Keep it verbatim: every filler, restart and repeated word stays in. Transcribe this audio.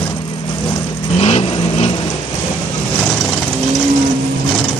(no speech)